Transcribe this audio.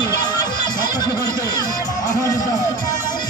చప్పట్లు కొడుతూ ఆహ్వానిద్దాం.